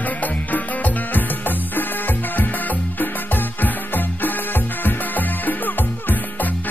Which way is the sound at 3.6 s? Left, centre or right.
Left.